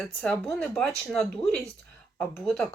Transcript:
Це або небачена дурість, або така.